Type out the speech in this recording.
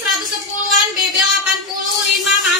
110-an, BB 85.